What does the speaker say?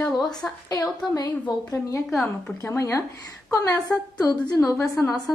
A louça, eu também vou pra minha cama, porque amanhã começa tudo de novo essa nossa